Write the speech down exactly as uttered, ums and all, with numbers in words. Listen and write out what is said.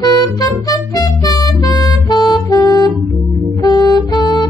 (no speech)